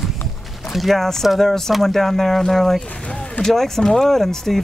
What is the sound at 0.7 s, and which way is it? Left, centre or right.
Speech, centre.